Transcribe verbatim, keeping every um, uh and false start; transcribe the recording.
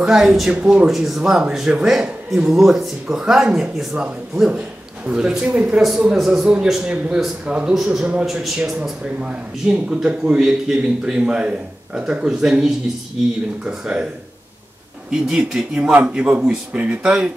Кохаючи поруч із вами живе, і в лодці кохання із вами пливе. Хто цінить красу не за зовнішній блиск, а душу жіночу чесно сприймає. Жінку такою, як є, він приймає, а також за ніжність її він кохає. І діти, і мам, і бабусь привітають.